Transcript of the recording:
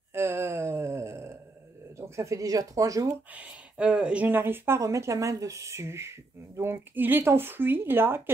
Donc ça fait déjà 3 jours. Je n'arrive pas à remettre la main dessus. Donc il est enfoui là.